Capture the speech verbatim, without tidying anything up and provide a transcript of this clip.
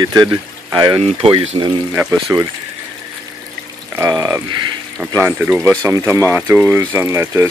Iron poisoning episode. Um, I planted over some tomatoes and lettuce.